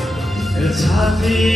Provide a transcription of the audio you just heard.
छाती।